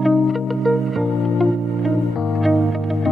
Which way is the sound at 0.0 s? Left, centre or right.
Centre.